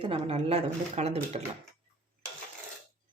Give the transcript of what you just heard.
நம்ம நல்லா அதை வந்து கலந்து விட்டுடலாம்.